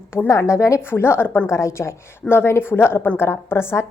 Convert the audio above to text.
पुन्हा नव्याने फुलं अर्पण करायची आहे. नव्याने फुलं अर्पण करा, प्रसाद.